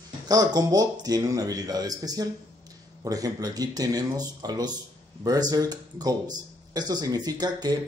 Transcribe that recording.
Cada combo tiene una habilidad especial. Por ejemplo, aquí tenemos a los Berserk Ghouls. Esto significa que